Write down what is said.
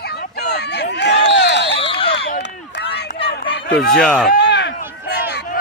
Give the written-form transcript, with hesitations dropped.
Good job.